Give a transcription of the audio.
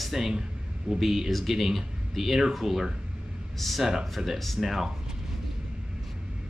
Thing will be is getting the intercooler set up for this. Now,